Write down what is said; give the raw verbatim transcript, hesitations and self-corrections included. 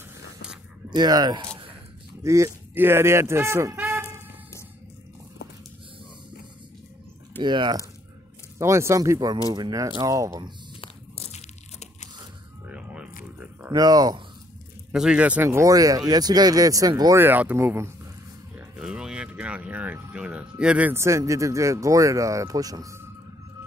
Yeah. Yeah, yeah, they had to. Some, yeah. Only some people are moving, not all of them. They don't want to move their car. No. That's why you gotta send Gloria. That's you gotta get send Gloria out to move them. Yeah, we really have to get out here and do this. Yeah, they send you have to get Gloria to push them.